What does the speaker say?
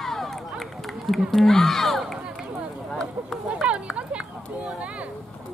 Tsüketa.